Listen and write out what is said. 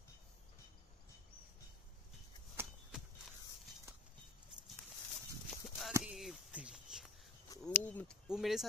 अरे वो मेरे साथ।